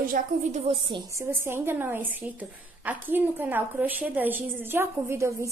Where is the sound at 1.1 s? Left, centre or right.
Right.